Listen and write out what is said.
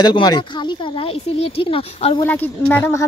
कुमारी खाली कर रहा है इसीलिए, ठीक ना। और बोला कि मैडम हम।